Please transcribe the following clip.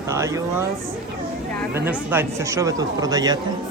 Вітаю вас. Ви не встидайтеся, що ви тут продаєте?